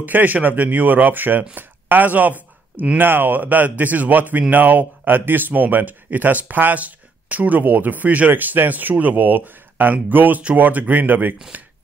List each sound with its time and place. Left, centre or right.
0.0 s speech: right